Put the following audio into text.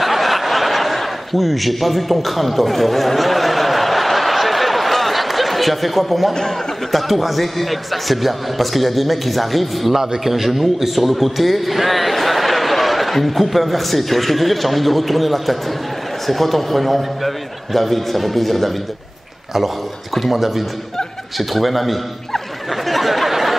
Oui, j'ai pas vu ton crâne, toi, frérot. Tu as fait quoi pour moi? T'as tout rasé? C'est bien, parce qu'il y a des mecs, ils arrivent là avec un genou et sur le côté, une coupe inversée. Tu vois ce que je veux dire? Tu as envie de retourner la tête. C'est quoi ton prénom? David. David, ça fait plaisir, David. Alors, écoute-moi, David, j'ai trouvé un ami.